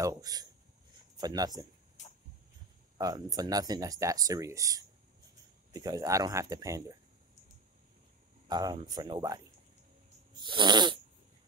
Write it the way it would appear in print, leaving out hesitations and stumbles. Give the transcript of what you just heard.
L's for nothing. For nothing that's that serious. Because I don't have to pander for nobody.